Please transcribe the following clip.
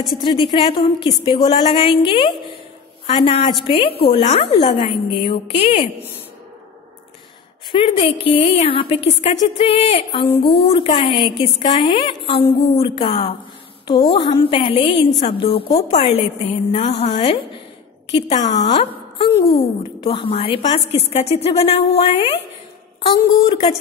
चित्र दिख रहा है तो हम किस पे गोला लगाएंगे? अनाज पे गोला लगाएंगे। ओके, फिर देखिए यहाँ पे किसका चित्र है? अंगूर का है। किसका है? अंगूर का। तो हम पहले इन शब्दों को पढ़ लेते हैं। नहर, किताब, अंगूर। तो हमारे पास किसका चित्र बना हुआ है? अंगूर का।